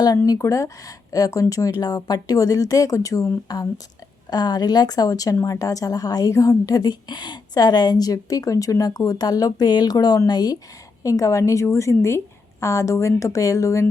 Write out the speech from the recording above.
అన్నీ కూడా కొంచెం ఇట్లా పట్టి వదిలితే కొంచెం రిలాక్స్ అవ్వచ్చు అనమాట. చాలా హాయిగా ఉంటుంది. సరే అని చెప్పి కొంచెం నాకు తలలో పేలు కూడా ఉన్నాయి, ఇంకా అవన్నీ చూసింది. ఆ దువ్వెనతో పేలు దువ్వెన.